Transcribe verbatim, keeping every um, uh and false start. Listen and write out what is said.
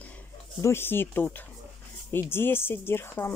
Духи тут и десять дирхам.